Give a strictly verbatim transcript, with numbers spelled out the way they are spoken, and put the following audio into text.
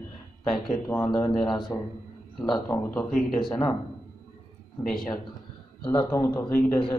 Package तुहां लवेंदे रहो। अल्लाह तुहां तौफीक देसे ना, बेशक अल्लाह तुहां तौफीक देसे।